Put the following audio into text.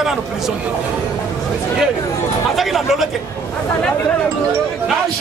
Nano prison te, azalaki na Ndolo te. Na.